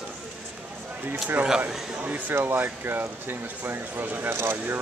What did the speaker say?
Do you feel like the team is playing as well as it has all year?